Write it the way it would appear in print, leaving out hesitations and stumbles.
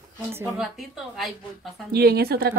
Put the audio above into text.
Como por ratito, ahí voy pasando. Y en esa otra